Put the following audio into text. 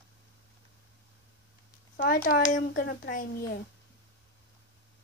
If I die, I'm gonna blame you.